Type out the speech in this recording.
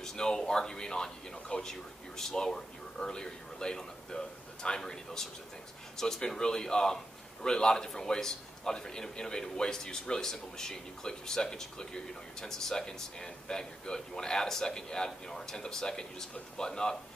There's no arguing on, you know, coach, you were slow or you were early or you were late on the timer, any of those sorts of things. So it's been really, really a lot of different ways, a lot of different innovative ways to use a really simple machine. You click your seconds, you click your, you know, your tenths of seconds, and bang, you're good. You want to add a second, you add, you know, or a tenth of a second, you just click the button up.